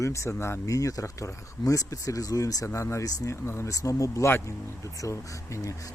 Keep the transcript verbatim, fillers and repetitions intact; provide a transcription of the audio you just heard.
На міні-тракторах. Ми спеціалізуємося на навісні, на навісному обладнанні до цього міні.